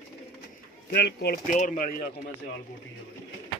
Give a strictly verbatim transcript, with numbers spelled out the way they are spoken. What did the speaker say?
बिल्कुल प्योर मैली आंखों में सियालकोटी है भाई।